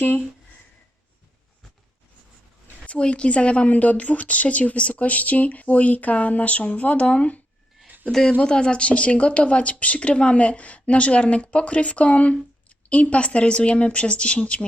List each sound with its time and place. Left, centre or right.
2.8 s a woman's voice: left
7.9 s a sound: right
8.4 s a woman's voice: left